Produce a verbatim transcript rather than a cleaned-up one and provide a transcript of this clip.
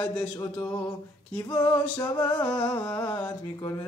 קדש אותו, כי בו שבת מכל.